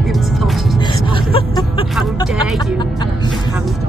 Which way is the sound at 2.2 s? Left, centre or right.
Centre.